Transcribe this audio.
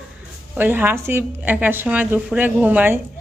ওই হাসিব একার সময় দুপুরে ঘুমায়।